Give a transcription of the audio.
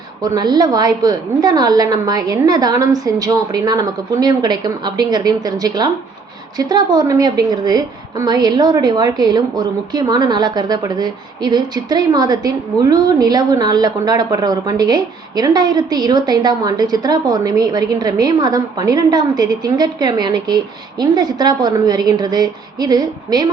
ஒரு நல்ல வாய்ப்பு. இந்த நாளில் நம்ம என்ன தானம் செஞ்சோம் அப்படின்னா நமக்கு புண்ணியம் கிடைக்கும் அப்படிங்கிறதையும் தெரிஞ்சுக்கலாம். சித்ரா பௌர்ணமி அப்படிங்கிறது நம்ம எல்லோருடைய வாழ்க்கையிலும் ஒரு முக்கியமான நாளாக கருதப்படுது. இது சித்திரை மாதத்தின் முழு நிலவு நாளில் கொண்டாடப்படுற ஒரு பண்டிகை. 2025ஆம் ஆண்டு சித்ரா பௌர்ணமி வருகின்ற மே மாதம் 12ஆம் தேதி திங்கட்கிழமை அன்னைக்கு இந்த சித்ரா பௌர்ணமி வருகின்றது. இது மே